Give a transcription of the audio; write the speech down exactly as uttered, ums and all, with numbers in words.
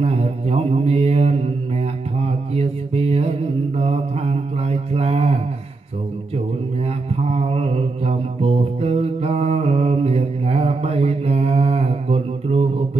ខ្ញុំមានអ្នកផលជាស្ពានដល់ឋានថ្លៃថ្លា សូមជូនអ្នកផលចំពោះទៅដល់មេត្តាបិតាគុណគ្រូ។